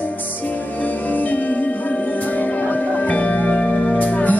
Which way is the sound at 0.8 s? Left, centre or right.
Left.